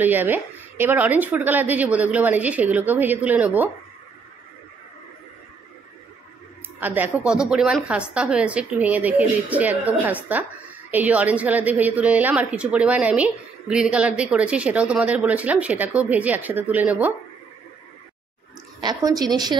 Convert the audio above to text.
যাবে। এবার orange food colour দিয়ে যে বোঁদেগুলো বানিয়েছি সেগুলোকেও ভেজে তুলে নেবো। আর দেখো কত পরিমাণ খাস্তা হয়েছে, একটু ভেঙে দেখিয়ে দিচ্ছি, একদম খাস্তা। এই যে অরেঞ্জ কালার দিয়ে ভেজে তুলে নিলাম। আর কিছু পরিমাণ আমি গ্রিন কালার দিয়ে করেছি, সেটাও তোমাদের বলেছিলাম, সেটাকেও ভেজে একসাথে তুলে নেব। এখন চিনির শিরা।